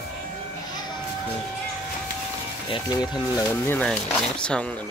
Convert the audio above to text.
Ép những cái thân lớn thế này, ép xong là.